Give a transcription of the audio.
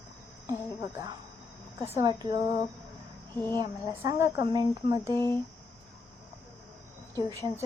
हे बघा, कसं वाटलं हे आम्हाला सांगा कमेंटमध्ये. ट्युशनचं.